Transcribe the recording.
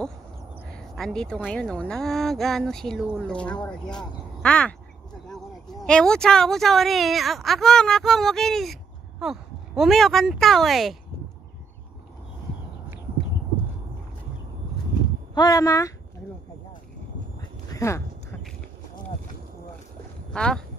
Andito ngayon, oh, nagano si Lolo. Ah. 哎，我操，我操你！阿公，阿公，我给你，哦，我没有看到哎。好了吗？好。